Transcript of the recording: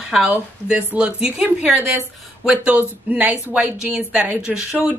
How this looks. You can pair this with those nice white jeans that I just showed